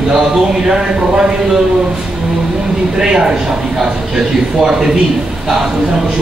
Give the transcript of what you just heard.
De la 2 milioane, probabil unul din 3 are și aplicație, ceea ce e foarte bine. Dar asta înseamnă că și